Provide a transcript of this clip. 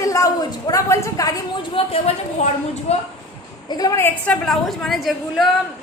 Blouse, ওরা বলছে গাড়ি মুছবো, কেউ বলছে ঘর মুছবো। এগুলো মানে এক্সট্রা ব্লাউজ, মানে যেগুলো।